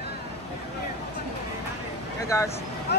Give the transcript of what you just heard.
Hey guys.